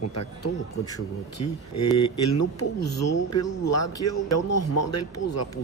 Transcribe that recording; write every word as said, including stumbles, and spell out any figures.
Contactou quando chegou aqui, ele não pousou pelo lado que é o, é o normal dele pousar.